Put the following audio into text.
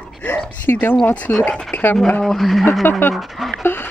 She don't want to look at the camera. No.